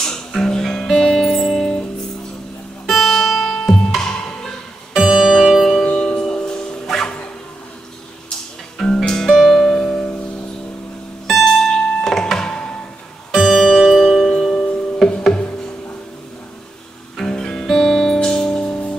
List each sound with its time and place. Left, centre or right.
0.0 s music: centre
2.9 s music: centre
4.9 s music: centre
8.7 s music: centre
9.8 s music: left
11.2 s music: centre
13.3 s music: centre
17.2 s music: centre